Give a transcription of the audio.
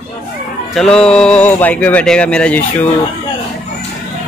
चलो बाइक पे बैठेगा मेरा जीशु।